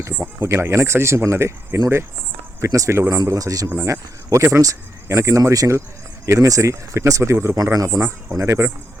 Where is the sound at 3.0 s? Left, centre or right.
Right.